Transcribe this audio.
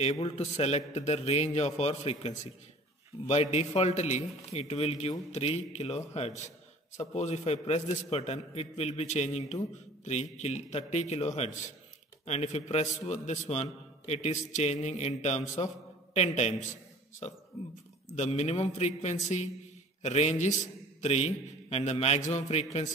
Able to select the range of our frequency. By defaultly it will give 3 kilohertz. Suppose if I press this button, it will be changing to 30 kilohertz, and if you press this one, it is changing in terms of 10 times. So the minimum frequency range is 3 and the maximum frequency